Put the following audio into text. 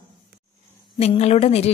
നിങ്ങളുടെ